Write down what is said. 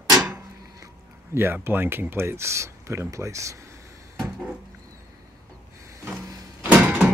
Yeah, blanking plates put in place.